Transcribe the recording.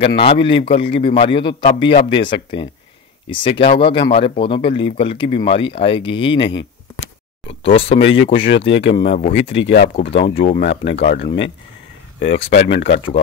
अगर ना भी लीफ कर्ल की बीमारी हो तो तब भी आप दे सकते हैं। इससे क्या होगा कि हमारे पौधों पे लीफ कर्ल की बीमारी आएगी ही नहीं। तो दोस्तों मेरी ये कोशिश होती है कि मैं वही तरीके आपको बताऊं जो मैं अपने गार्डन में एक्सपेरिमेंट कर चुका।